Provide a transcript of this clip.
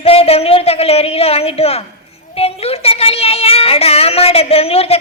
போய் பெங்களூர் தக்காளி 1 கிலோ வாங்கிட்டு வா. பெங்களூர் தக்காளி ஐயா? அட ஆமாடா, பெங்களூர்.